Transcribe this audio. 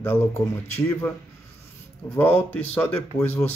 Da locomotiva. Volta e só depois você.